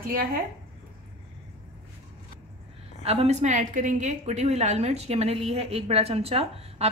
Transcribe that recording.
लिया है। अब हम इसमें ऐड करेंगे कुटी हुई लाल मिर्च। ये मैंने ली है 1 बड़ा चमचा। आप